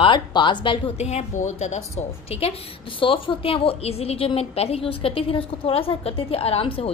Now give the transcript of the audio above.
Hard पास belt होते हैं, बहुत ज़्यादा सॉफ्ट, ठीक है। जो सॉफ्ट होते हैं वो इजीली, जो मैं पहले यूज़ करती थी ना उसको थोड़ा सा करती थी आराम से हो।